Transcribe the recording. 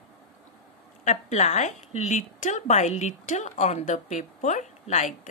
Apply little by little on the paper like this.